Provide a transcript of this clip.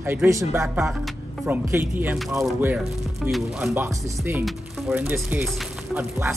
Hydration backpack from KTM Powerwear. We will unbox this thing, or in this case, unplastic.